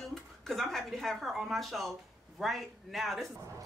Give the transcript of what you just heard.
Because I'm happy to have her on my show right now. This is.